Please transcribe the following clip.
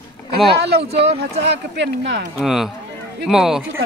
Ka ja lou chu, lhacha ka pen na. Mo.